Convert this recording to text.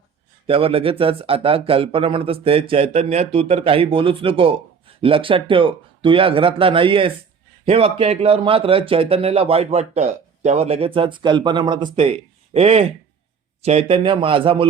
त्यावर लगेचच आता कल्पना म्हणत असते, चैतन्य, तू तर काही बोलूच नको, लक्षात ठेव, तू या घरातला नाहीयेस. हे वाक्य ऐकल्यावर मात्र चैतन्याला वाईट वाटतं. त्यावर लगेचच कल्पना म्हणत असते, ए चैतन्य माझा मुलगा.